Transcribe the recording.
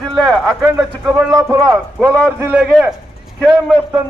ಜಿಲ್ಲೆ, ಅಖಂಡ ಚಿಕ್ಕಬಳ್ಳಾಪುರ, ಕೋಲಾರ ಜಿಲ್ಲೆಗೆ ಕೆಎಂಎಫ್.